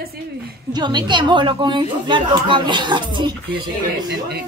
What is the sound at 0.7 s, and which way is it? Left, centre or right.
A woman's voice, centre.